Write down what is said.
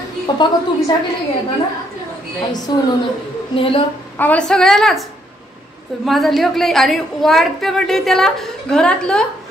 पप्पा को तू बिठा के नहीं गया था ना? आणि सोनूने नेलं आम्हाला सगळ्यालाच. तर माझा लेक लई आणि वाढते म्हणजे त्याला घरातलं.